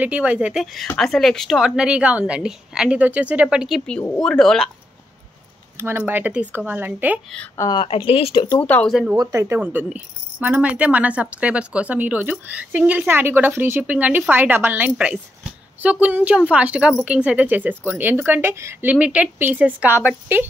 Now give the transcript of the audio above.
Quality wise అయితే అసలు extra ఆర్డినరీగా ఉందండి. అండ్ ఇది వచ్చేసేటప్పటికి ప్యూర్ డోలా. మనం బయట తీసుకోవాలంటే at least 2000 worth అయితే ఉంటుంది. మనమైతే మన సబ్స్క్రైబర్స్ కోసం ఈరోజు సింగిల్ శారీ కూడా ఫ్రీ షిప్పింగ్ అండి, 599 ప్రైస్. సో కొంచెం ఫాస్ట్గా బుకింగ్స్ అయితే చేసేసుకోండి, ఎందుకంటే లిమిటెడ్ పీసెస్ కాబట్టి.